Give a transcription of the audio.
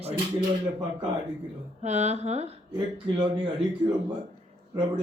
2.5 kilo એટલે પાક્કા 2.5 kilo. હા હા 1 કિલોની 2.5 કિલો રબડી.